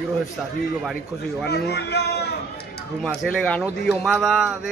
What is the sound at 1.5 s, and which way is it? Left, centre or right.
Speech, left.